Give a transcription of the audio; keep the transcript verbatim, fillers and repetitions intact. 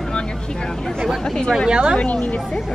On your cheek or Okay, what, you want yellow? Do you need to sit?